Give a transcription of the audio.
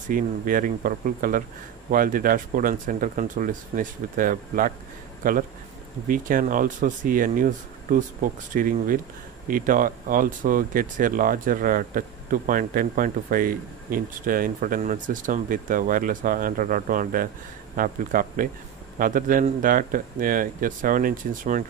Seen wearing purple color, while the dashboard and center console is finished with a black color. We can also see a new two-spoke steering wheel. It also gets a larger 10.25 inch infotainment system with wireless Android Auto and Apple CarPlay. Other than that, a 7-inch instrument